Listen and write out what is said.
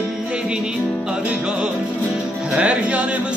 Ellerini arıyor her yanımız.